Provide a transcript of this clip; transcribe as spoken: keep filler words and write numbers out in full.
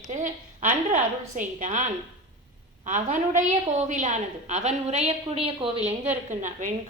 அன்று அருள் செய்தான். அவனுடைய கோவிலானது, அவன் உறையக்கூடிய கோவில் எங்க இருக்குன்னா வெண்.